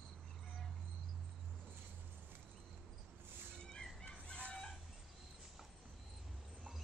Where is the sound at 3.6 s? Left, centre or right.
Centre.